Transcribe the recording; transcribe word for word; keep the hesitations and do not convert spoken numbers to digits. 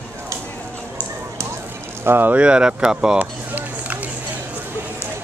Oh, look at that Epcot ball.